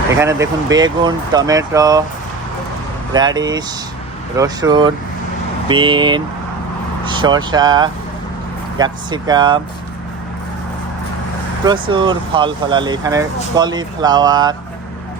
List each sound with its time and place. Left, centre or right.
0.2 s speech: centre
3.1 s speech: centre
11.6 s speech: centre